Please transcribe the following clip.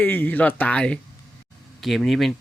รอดตาย เกมนี้เป็น